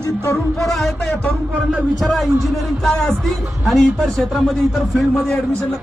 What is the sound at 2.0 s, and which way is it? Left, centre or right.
A man's voice, centre.